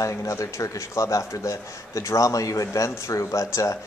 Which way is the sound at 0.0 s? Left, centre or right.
Left.